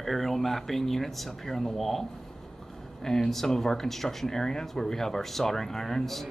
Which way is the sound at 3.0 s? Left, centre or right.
Centre.